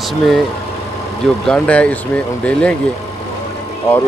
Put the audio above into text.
इसमें जो गंड है इसमें उंडेलेंगे और।